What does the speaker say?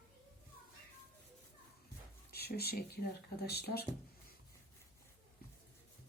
Şu şekil arkadaşlar.